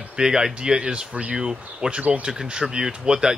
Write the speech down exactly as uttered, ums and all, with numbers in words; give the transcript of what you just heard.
Big idea is for you, what you're going to contribute, what that